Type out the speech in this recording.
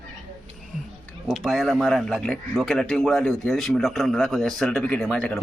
व पायाला मारहाण लागले, डोक्याला टेंगुळ आले होते. या दिवशी मी डॉक्टरांना दाखवलं, सर्टिफिकेट आहे माझ्याकडे.